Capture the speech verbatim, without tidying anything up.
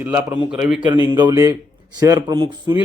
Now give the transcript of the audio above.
जिल्हा प्रमुख रविकिरण इंगवले, शहर प्रमुख सुनील.